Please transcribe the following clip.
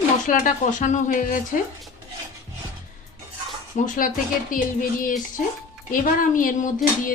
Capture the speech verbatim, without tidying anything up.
মশলাটা কষানো হয়ে গেছে, মশলা থেকে তেল বেরিয়ে এসছে। এবার আমি এর মধ্যে দিয়ে